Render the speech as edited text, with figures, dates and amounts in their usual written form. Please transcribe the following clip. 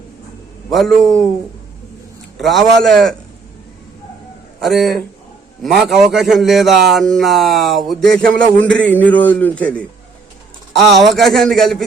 వాళ్ళు రావాలే, అరే మాకు అవకాశం లేదా అన్న ఉద్దేశంలో ఉండ్రి ఇన్ని రోజుల నుంచి. ఆ అవకాశాన్ని కల్పి.